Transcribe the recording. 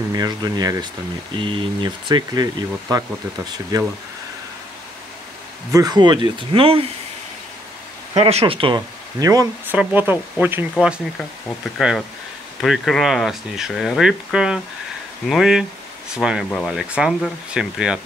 Между нерестами. И не в цикле. И вот так вот это все дело выходит. Ну, хорошо, что неон сработал очень классненько. Вот такая вот прекраснейшая рыбка. Ну и с вами был Александр. Всем приятного.